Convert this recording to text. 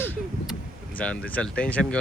जाऊन दे, चल, टेन्शन घेऊ.